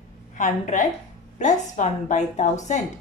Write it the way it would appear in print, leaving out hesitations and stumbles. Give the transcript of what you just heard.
100 plus 1 by 1000.